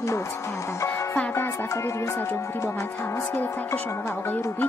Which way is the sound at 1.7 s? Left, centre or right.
Left.